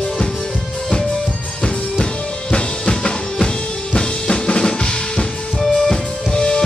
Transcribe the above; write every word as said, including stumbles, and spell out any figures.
(no speech)